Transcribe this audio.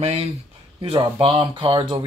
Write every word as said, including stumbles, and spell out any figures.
Main. These are our bomb cards over.